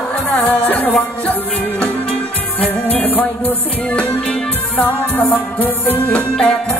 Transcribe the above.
แล้วนะระวังให้ดี เธอคอยดูสิ น้องก็ต้องถูกตีแต่